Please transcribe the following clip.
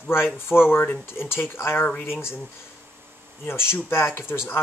right, and forward, and take IR readings and, you know, shoot back if there's an